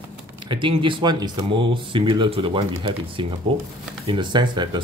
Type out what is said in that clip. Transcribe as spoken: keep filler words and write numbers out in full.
I think this one is the most similar to the one we have in Singapore, in the sense that the